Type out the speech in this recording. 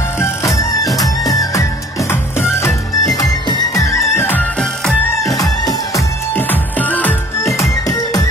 (no speech)